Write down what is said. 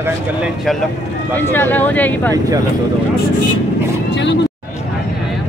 कर लें इंशाल्लाह। इंशाल्लाह हो जाएगी बात। इंशाल्लाह सौदा हो जाएगा। चलो।